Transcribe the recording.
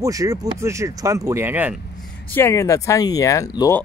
布什不支持川普连任，现任的参议员罗。